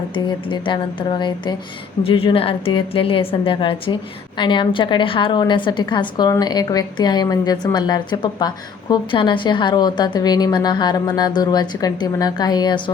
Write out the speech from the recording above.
आरती घेतली. त्यानंतर बघा इथे जिजूने आरती घेतलेली आहे संध्याकाळची. आणि आमच्याकडे हार होण्यासाठी खास करून एक व्यक्ती आहे, म्हणजेच मल्हारचे पप्पा. खूप छान असे हार होतात. वेणी म्हणा, हार म्हणा, दुर्वाची कंठी म्हणा, काही असो.